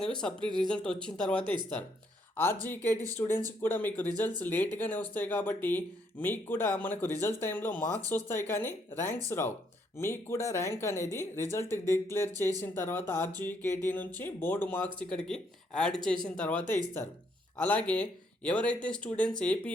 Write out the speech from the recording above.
Supply result వచ్చిన తర్వాతే ఇస్తారు. ఆర్జీకేటీ స్టూడెంట్స్ కూడా మీకు రిజల్ట్స్ లేట్గానే వస్తాయి కాబట్టి మీకు కూడా మనకు రిజల్ట్ టైంలో మార్క్స్ వస్తాయి కానీ ర్యాంక్స్ రావు. మీకు కూడా ర్యాంక్ అనేది రిజల్ట్ డిక్లేర్ చేసిన తర్వాత ఆర్జీకేటీ నుంచి బోర్డు మార్క్స్ ఇక్కడికి యాడ్ చేసిన తర్వాతే ఇస్తారు. అలాగే ఎవరైతే స్టూడెంట్స్ ఏపీ